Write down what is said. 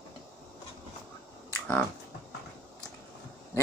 啊。